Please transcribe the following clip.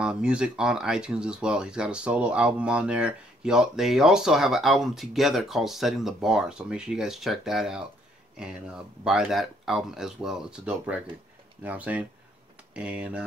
Music on iTunes as well. He's got a solo album on there. They also have an album together called Setting the Bar. So make sure you guys check that out and buy that album as well. It's a dope record. You know what I'm saying? And